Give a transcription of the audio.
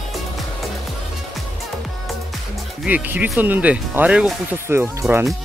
위에 길 있었는데 아래를 걷고 있었어요. 도란.